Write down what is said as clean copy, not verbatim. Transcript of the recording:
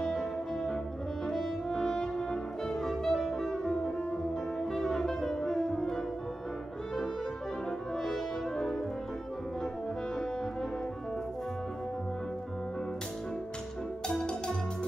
(no speech)